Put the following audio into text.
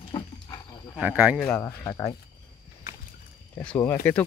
Hạ cánh bây giờ là hạ cánh. Sẽ xuống là kết thúc.